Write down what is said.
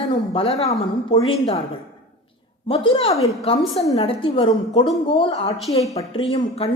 கண்ணனும் பலராமனும் பொழிந்தார்கள். மதுராவில் கம்சன் நடத்தி வரும் கொடுங்கோல் ஆட்சியை பற்றியும்.